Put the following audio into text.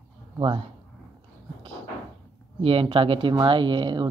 Why. ये interrogative में आए, ये।